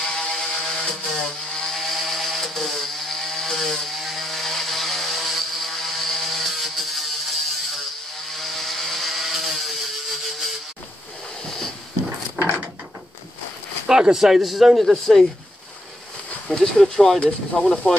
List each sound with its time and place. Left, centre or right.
0.0 s chainsaw: centre
8.3 s vehicle: centre
13.8 s speech: centre
16.4 s speech: centre
17.2 s speech: left